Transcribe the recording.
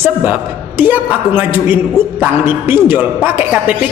Sebab tiap aku ngajuin utang di pinjol pakai KTP.